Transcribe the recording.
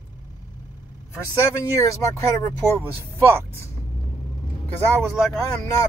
For 7 years, my credit report was fucked. Because I was like, I am not